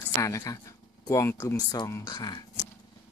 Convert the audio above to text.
ศาลนะคะ กวองกึมซองค่ะ